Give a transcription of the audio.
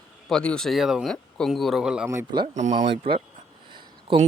பதிவு செய்யாதவங்க கொங்கு உறவுகள் அமைப்பில், நம்ம அமைப்பில் கொங்கு.